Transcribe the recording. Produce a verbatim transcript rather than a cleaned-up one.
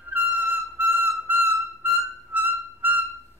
(no speech)